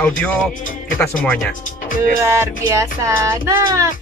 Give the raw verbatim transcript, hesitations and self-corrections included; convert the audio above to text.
Audio kita semuanya. Luar biasa. Nah,